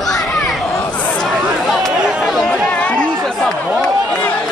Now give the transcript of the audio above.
Cruza essa bola.